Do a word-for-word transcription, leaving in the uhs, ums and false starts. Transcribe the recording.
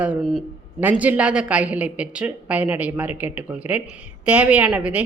நஞ்சில்லாத காய்களை பெற்று பயனடையுமாறு கேட்டுக்கொள்கிறேன். தேவையான விதை.